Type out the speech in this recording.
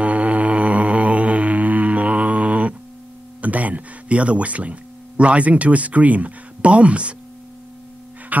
And then the other whistling, rising to a scream. Bombs!